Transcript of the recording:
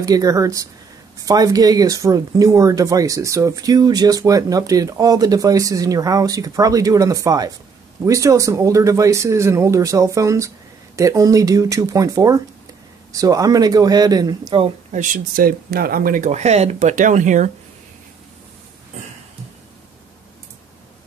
Gigahertz. 5 gig is for newer devices. So if you just went and updated all the devices in your house, you could probably do it on the 5. We still have some older devices and older cell phones that only do 2.4. So I'm going to go ahead and, oh, I should say not I'm going to go ahead, but down here,